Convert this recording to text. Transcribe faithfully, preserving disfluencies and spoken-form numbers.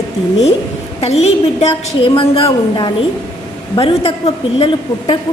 తిని తల్లి బిడ్డ క్షేమంగా ఉండాలి, బరువు తక్కువ పిల్లలు పుట్టకు.